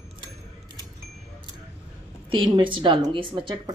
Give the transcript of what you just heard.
3 मिर्च डालूंगी इसमें, चटपट।